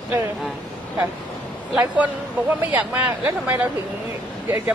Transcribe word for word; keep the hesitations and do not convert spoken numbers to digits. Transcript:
เออ ค่ะ หลายคนบอกว่าไม่อยากมา แล้วทำไมเราถึงอยากจะ